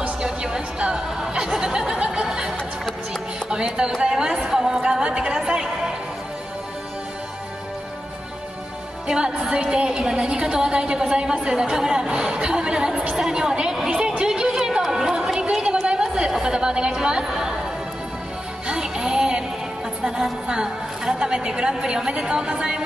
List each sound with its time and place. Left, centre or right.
0.2 s music: centre
3.4 s a woman's voice: centre
9.0 s a woman's voice: centre
13.9 s chatter: centre
18.7 s music: centre
20.0 s a woman's voice: centre